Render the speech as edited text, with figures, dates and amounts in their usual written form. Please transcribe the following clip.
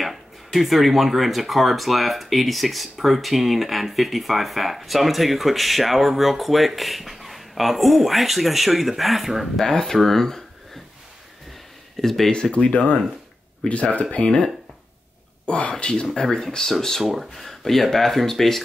Yeah. 231 grams of carbs left, 86 protein, and 55 fat. So I'm gonna take a quick shower real quick. Oh, I actually gotta show you the bathroom. Bathroom is basically done. We just have to paint it. Oh, geez, everything's so sore. But yeah, bathroom's basically